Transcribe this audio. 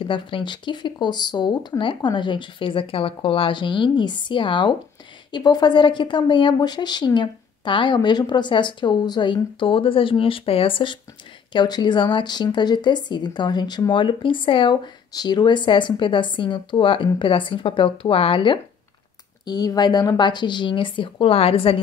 Da frente que ficou solto, né? Quando a gente fez aquela colagem inicial. E vou fazer aqui também a bochechinha, tá? É o mesmo processo que eu uso aí em todas as minhas peças, que é utilizando a tinta de tecido. Então, a gente molha o pincel, tira o excesso em pedacinho de papel toalha e vai dando batidinhas circulares ali.